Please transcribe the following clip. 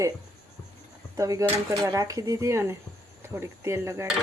તવી ગરમ કરવા રાખી દીધી અને થોડીક તેલ લગાડી.